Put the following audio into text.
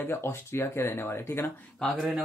Austria के रहने वाले, ठीक है ना। कहाँ के रहने?